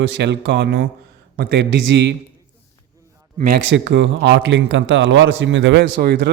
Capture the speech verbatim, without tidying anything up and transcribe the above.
ಸೆಲ್ಕಾನು ಮತ್ತು ಡಿಜಿ, ಮ್ಯಾಕ್ಸಿಕ್, ಆಟ್ಲಿಂಕ್ ಅಂತ ಹಲವಾರು ಸಿಮ್ ಇದ್ದಾವೆ. ಸೊ ಇದರಲ್ಲಿ.